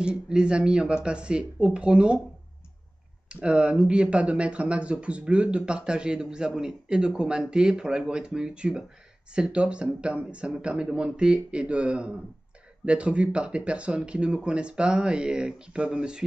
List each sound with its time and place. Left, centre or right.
0.0 s a man's voice: right
3.3 s a man's voice: right